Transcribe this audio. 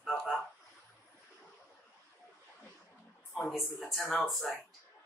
Baba on his maternal side.